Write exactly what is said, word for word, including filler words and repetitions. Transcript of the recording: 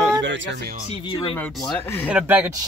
You better turn me on. T V remotes What? And a bag of